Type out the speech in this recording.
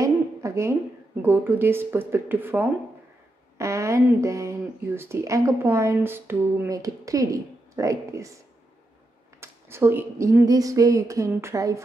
Then again go to this perspective form and then use the anchor points to make it 3D like this. So in this way you can try.